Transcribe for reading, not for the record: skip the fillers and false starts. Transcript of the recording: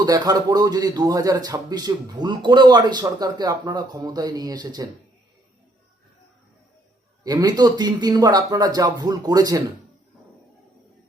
দেখার পরেও যদি 2026-এ ভুল করেও আর এই সরকারকে আপনারা ক্ষমতায় নিয়ে এসেছেন, এমনিতেও তিন তিনবার আপনারা যা ভুল করেছেন।